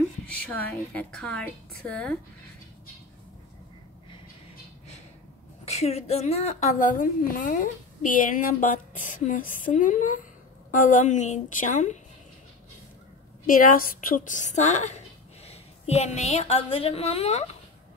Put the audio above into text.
Şöyle kartı. Kürdanı alalım mı? Bir yerine batmasın ama alamayacağım. Biraz tutsa yemeği alırım ama.